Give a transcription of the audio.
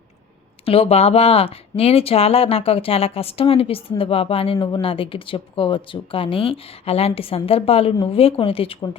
లో బాబా, నాకు చాలా కష్టం అనిపిస్తుంది బాబా అని నువ్వు నా దగ్గర చెప్పుకోవచ్చు. కానీ అలాంటి సందర్భాలు నువ్వే కొని తెచ్చుకుంటున్నావు.